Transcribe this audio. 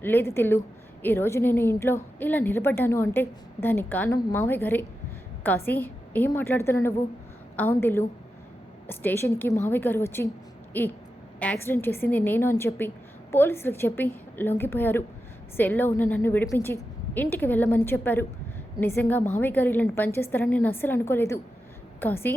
లేదు తిల్లు, ఈరోజు నేను ఇంట్లో ఇలా నిలబడ్డాను అంటే దానికి కారణం మావయ్య గారే. కాశీ, ఏం మాట్లాడుతున్నావు నువ్వు? అవును దిల్లు, స్టేషన్కి మావయ్య గారు వచ్చి ఈ యాక్సిడెంట్ చేసింది నేను అని చెప్పి పోలీసులకు చెప్పి లొంగిపోయారు. సెల్లో ఉన్న నన్ను విడిపించి ఇంటికి వెళ్ళమని చెప్పారు. నిజంగా మావయ్య గారు ఇలాంటి పనిచేస్తారని నేను అస్సలు అనుకోలేదు. కాశీ.